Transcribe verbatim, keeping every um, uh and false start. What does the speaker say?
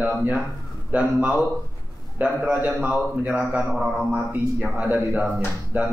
Dalamnya, dan maut dan kerajaan maut menyerahkan orang-orang mati yang ada di dalamnya. Dan